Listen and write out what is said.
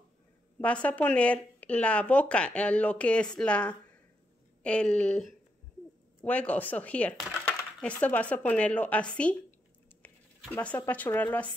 Vas a poner la boca, lo que es el hueco. So here. Esto vas a ponerlo así. Vas a apachurrarlo así.